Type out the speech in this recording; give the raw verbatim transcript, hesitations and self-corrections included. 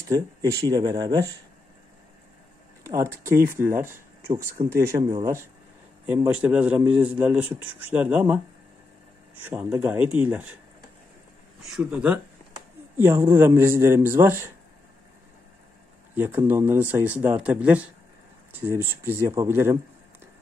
Eşiyle beraber. Artık keyifliler. Çok sıkıntı yaşamıyorlar. En başta biraz Ramirezilerle sürtüşmüşlerdi ama şu anda gayet iyiler. Şurada da yavru Ramirezilerimiz var. Yakında onların sayısı da artabilir. Size bir sürpriz yapabilirim.